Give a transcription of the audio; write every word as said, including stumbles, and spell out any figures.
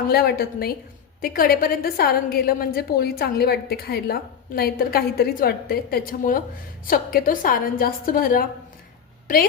चांगल्या वाटत नाही. ते कडेपर्यंत सारण गेलं म्हणजे पोळी चांगली वाटते खायला, नाहीतर काहीतरीच वाटते. त्याच्यामुळं शक्यतो सारण जास्त भरा. प्रेस.